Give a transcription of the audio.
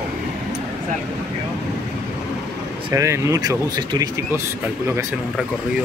Se ven muchos buses turísticos, calculo que hacen un recorrido.